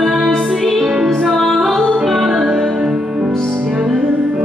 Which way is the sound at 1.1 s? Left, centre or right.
Centre.